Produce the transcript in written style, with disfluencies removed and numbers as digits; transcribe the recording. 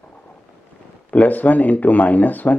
plus 1 into minus 1.